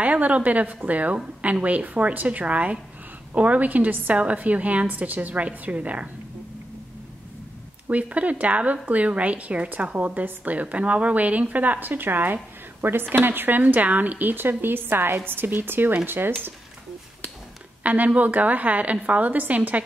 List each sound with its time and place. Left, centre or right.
0.0 s a woman's voice: right
7.9 s a woman's voice: right
17.8 s a woman's voice: right